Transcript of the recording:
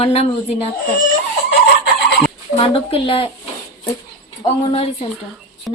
আমার নাম রুজিনা আক্তার, মান্ডবকেল্লা অঙ্গনওয়াড়ি সেন্টার।